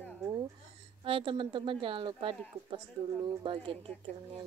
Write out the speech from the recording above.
Bumbu. Oh ya teman-teman, jangan lupa dikupas dulu bagian kikilnya.